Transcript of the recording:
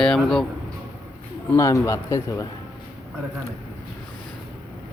আমাকে না, আমি ভাত খাইছি ভাই। আরে খান।